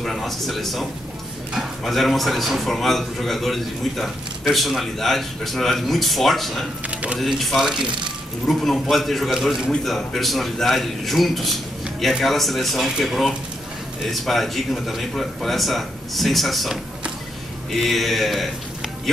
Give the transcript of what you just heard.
A nossa seleção, mas era uma seleção formada por jogadores de muita personalidade, personalidade muito fortes, né? Então, às vezes a gente fala que um grupo não pode ter jogadores de muita personalidade juntos, e aquela seleção quebrou esse paradigma também por essa sensação. E